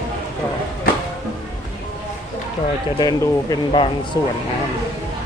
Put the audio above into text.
ก็จะเดินดูเป็นบางส่วนนะครับ